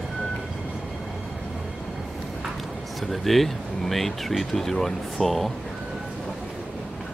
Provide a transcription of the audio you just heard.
Saturday, May 3, 2014.